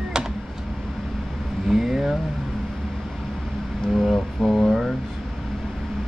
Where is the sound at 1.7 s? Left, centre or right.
Centre.